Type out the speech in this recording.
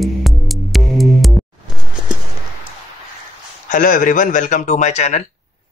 Hello everyone, welcome to my channel.